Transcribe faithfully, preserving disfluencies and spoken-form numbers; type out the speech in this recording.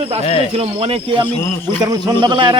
ছিল মনে কি আমি বুঝতে পারবো সন্ধ্যাবেলা।